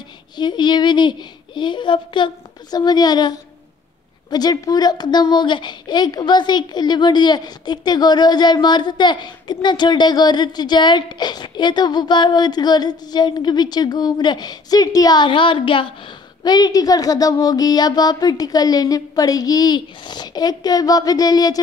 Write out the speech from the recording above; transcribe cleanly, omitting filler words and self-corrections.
ये भी नहीं, ये अब क्या समझ नहीं आ रहा। बजट पूरा ख़त्म हो गया, एक बस एक लिमिट दिया। देखते गौरव जायंट मार सकता है, कितना छोटा है गौरव जायंट। ये तो गौरव जायंट के पीछे घूम रहा है। सिटी यार हार गया, मेरी टिकट ख़त्म हो गई, अब वापस टिकट लेनी पड़ेगी। एक वापस ले लिया।